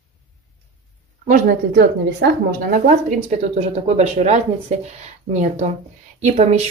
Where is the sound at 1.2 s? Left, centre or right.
Right.